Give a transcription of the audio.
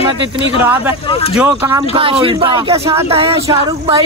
इतनी खराब है, जो काम करो भाई के साथ आए हैं शाहरुख भाई।